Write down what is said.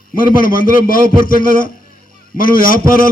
మరి మనం అందరం బాగుపడతాం కదా. మనం వ్యాపారాలు.